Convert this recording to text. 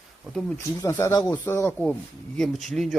어떤 분 중국산 싸다고 써갖고 이게 뭐 진리인 줄.